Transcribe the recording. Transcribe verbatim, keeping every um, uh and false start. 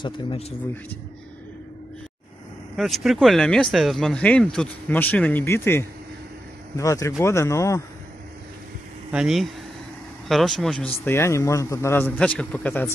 Отогнать, чтобы выехать. Короче, прикольное место этот Манхейм. Тут машины не битые, два-три года, но они в хорошем очень состоянии. Можно тут на разных тачках покататься.